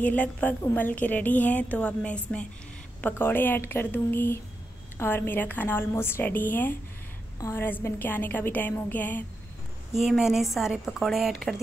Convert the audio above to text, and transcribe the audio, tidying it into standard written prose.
ये लगभग उबल के रेडी है, तो अब मैं इसमें पकौड़े ऐड कर दूँगी और मेरा खाना ऑलमोस्ट रेडी है और हस्बैंड के आने का भी टाइम हो गया है। ये मैंने सारे पकौड़े ऐड कर दिए।